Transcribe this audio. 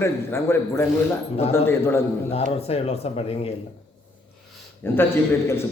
ರಂಗೋಲಿ ಬಿಡಂಗೂ ಇಲ್ಲ, ಗೊತ್ತಂತೆ ಎದ್ದೊಳಂಗೂ ಇಲ್ಲ. ಒಂದು 6 ವರ್ಷ 7 ವರ್ಷ ಬರೆಯಂಗೆ ಇಲ್ಲ. ಎಂಥ ಚೀಪ್ ರೇಟ್ ಕೆಲಸ.